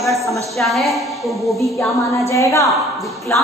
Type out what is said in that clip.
अगर समस्या है तो वो भी क्या माना जाएगा, विकलांग।